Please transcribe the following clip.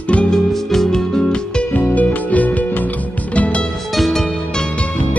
(no speech)